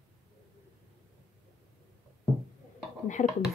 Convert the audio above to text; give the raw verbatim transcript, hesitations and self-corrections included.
نحركو.